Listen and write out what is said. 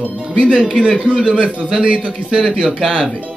Mindenkinek küldöm ezt a zenét, aki szereti a kávét.